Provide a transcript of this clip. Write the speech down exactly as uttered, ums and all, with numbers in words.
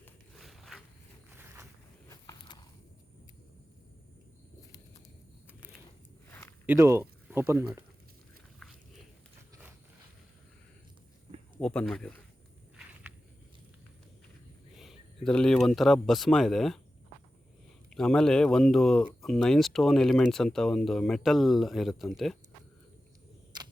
ಇದು ಓಪನ್ ಮಾಡಿ, ಓಪನ್ ಮಾಡಿ. ಅದು ಇದರಲ್ಲಿ ಒಂಥರ ಭಸ್ಮ ಇದೆ. ಆಮೇಲೆ ಒಂದು nine stone elements ಅಂತ ಒಂದು ಮೆಟಲ್ ಇರುತ್ತಂತೆ.